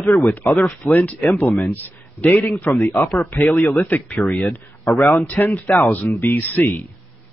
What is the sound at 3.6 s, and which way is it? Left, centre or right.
Speech, left.